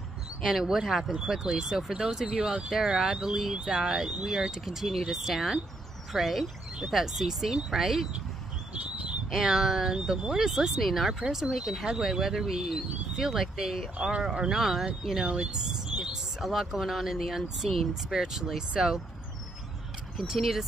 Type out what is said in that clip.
And it would happen quickly. So for those of you out there, I believe that we are to continue to stand, pray without ceasing, right? And the Lord is listening. Our prayers are making headway, whether we feel like they are or not. You know, it's a lot going on in the unseen spiritually. So continue to